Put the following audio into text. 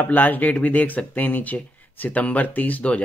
आप last date भी देख सकते हैं नीचे, सितंबर 30, 2000।